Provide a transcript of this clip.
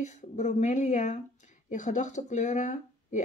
Bromelia, je gedachten kleuren je.